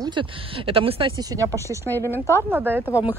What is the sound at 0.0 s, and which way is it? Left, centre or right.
Speech, centre.